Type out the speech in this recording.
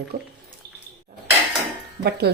ಬಟ್ಲು.